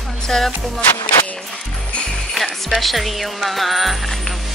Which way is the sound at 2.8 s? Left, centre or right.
Centre.